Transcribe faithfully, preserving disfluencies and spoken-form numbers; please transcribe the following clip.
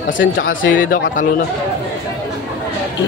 Asin tsaka sili daw, katalo na.